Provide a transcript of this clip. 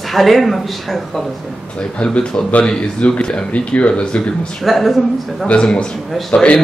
حاليا مفيش حاجة خالص يعني. طيب هل بتفضلي الزوج الأمريكي ولا الزوج المصري؟ لا، لازم مصري طبعا. لازم مصري. طب إيه؟